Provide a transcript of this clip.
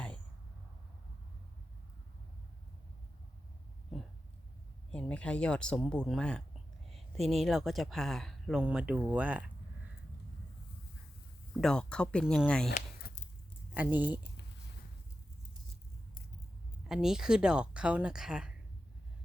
เห็นไหมคะยอดสมบูรณ์มาก ทีนี้เราก็จะพาลงมาดูว่า ดอกเขาเป็นยังไง อันนี้คือดอกเขานะคะ